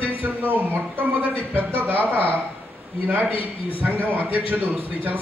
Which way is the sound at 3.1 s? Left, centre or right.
Right.